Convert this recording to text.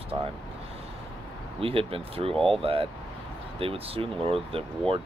Time. We had been through all that. They would soon learn that war.